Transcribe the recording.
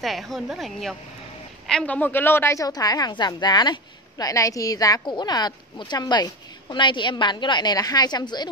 Rẻ hơn rất là nhiều. Em có một cái lô đai châu Thái hàng giảm giá này. Loại này thì giá cũ là 170. Hôm nay thì em bán cái loại này là 250.